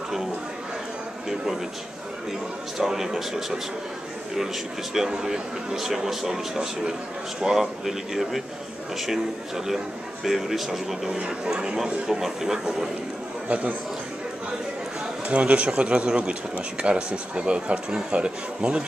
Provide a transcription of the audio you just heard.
თუ მივყვებით იმ სწავლებას, რასაც პირველ რიგში ქრისტიანული ეკლესია გვასწავლის და ასევე სხვა რელიგიები, მაშინ ძალიან ბევრი საზოგადოებრივი პრობლემა უფრო მარტივად მოგვარდება. ბატონ, დღევანდელ შეხვედრაზე რო გითხრათ, მაშინ კარასინს ხდება ქართული მხარე.